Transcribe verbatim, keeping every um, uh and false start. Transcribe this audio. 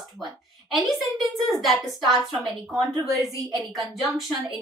One. Any sentences that starts from any controversy, any conjunction, any